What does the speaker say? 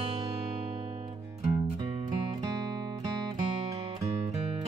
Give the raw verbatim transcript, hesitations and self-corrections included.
(no speech)